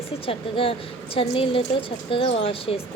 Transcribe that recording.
చక్కగా చన్నీళ్ళతో చక్కగా వాష్ చేసుకో.